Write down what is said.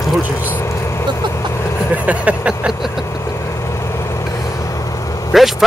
Oh, jeez. Fresh.